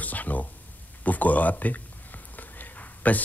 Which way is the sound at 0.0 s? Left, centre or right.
Left.